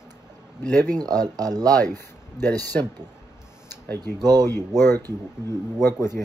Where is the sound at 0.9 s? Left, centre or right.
Right.